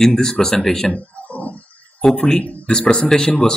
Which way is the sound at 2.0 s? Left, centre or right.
Centre.